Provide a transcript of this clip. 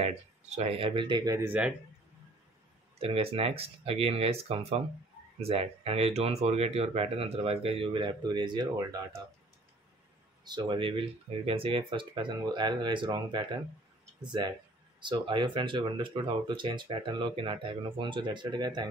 So I will take the Z. Then guys next again guys confirm Z, and guys don't forget your pattern, otherwise guys you will have to erase your old data. So we will, you can see guys first pattern was L, guys wrong pattern Z. So I hope friends you have understood how to change pattern lock in a Tecno phone. So that's it guys. Thank.